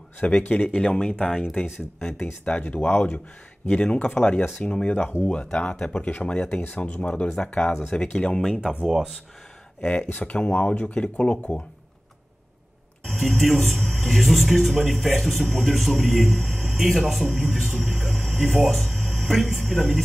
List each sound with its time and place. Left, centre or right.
0.4 s speech: left
0.7 s speech: centre
2.7 s speech: left
3.7 s speech: left
8.8 s speech: centre
9.8 s speech: left
13.0 s a man's voice: centre